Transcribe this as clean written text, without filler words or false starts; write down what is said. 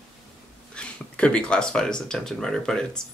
Could be classified as attempted murder, but it's